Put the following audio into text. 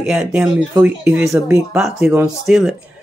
Goddamn, if it's a big box, they're gonna steal it.